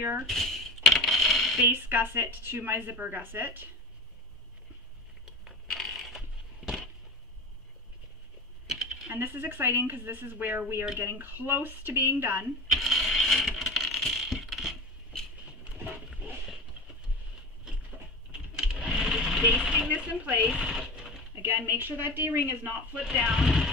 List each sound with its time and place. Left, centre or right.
0.0 s a woman's voice: right
0.3 s coin: centre
1.6 s a woman's voice: right
5.2 s a sound: centre
6.1 s coin: centre
8.6 s coin: centre
9.1 s a woman's voice: right
12.7 s a sound: centre
13.5 s coin: centre
18.3 s sewing machine: centre
21.4 s a woman's voice: right
22.9 s speech: centre